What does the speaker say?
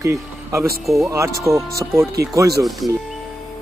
कि अब इसको आर्च को सपोर्ट की कोई ज़रूरत नहीं है।